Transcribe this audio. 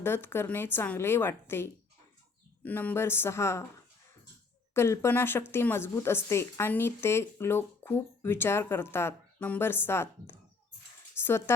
मदत करणे चांगले वाटते. नंबर 6, कल्पनाशक्ती मजबूत असते आणि ते लोक खूप विचार करतात. नंबर 7, स्वतः.